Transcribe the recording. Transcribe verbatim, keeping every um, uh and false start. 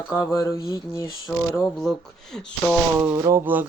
Така вирогідність, що Roblox, що Roblox.